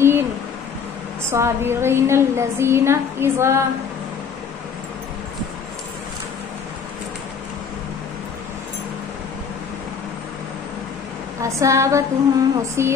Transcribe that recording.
साबिरीन अल्लज़ीना इज़ा असाबतहुम।